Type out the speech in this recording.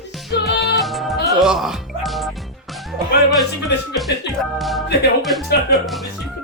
아. 빨리 빨리 싱크대 싱크대 싱크대. 엉덩이 촬영 빨리 싱크대.